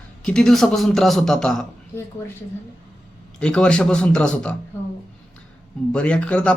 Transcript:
किती दिवसापासून त्रास होता आता हा? एक वर्ष झालं. एका वर्षापासून त्रास होता. हो. बरं, याकरता.